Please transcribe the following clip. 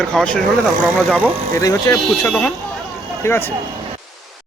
খাওয়া শেষ হলে তারপর আমরা যাব। এটাই হচ্ছে ফুচকা দোকান, ঠিক আছে।